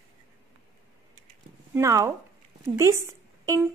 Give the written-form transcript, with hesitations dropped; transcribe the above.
Now this